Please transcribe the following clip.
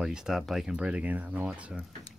You start baking bread again at night, so.